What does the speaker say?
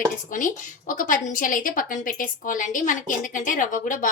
పెట్టేసుకొని ఒక 10 నిమిషాలు అయితే పక్కన పెట్టేసుకోవాలండి. మనకి ఎందుకంటే రవ్వ కూడా బాగా.